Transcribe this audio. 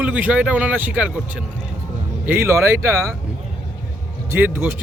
মূল বিষয়টা ওনারা স্বীকার করছেন না। এই লড়াইটা যে গোষ্ঠী।